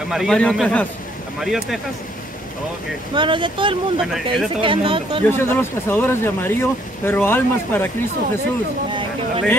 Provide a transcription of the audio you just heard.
Amarillo, Texas. Amarillo, Texas. Okay. Bueno, es de todo el mundo, porque dice que han dado todo el mundo. Yo soy de los cazadores de Amarillo, pero almas para Cristo Jesús. Ay, qué bonito.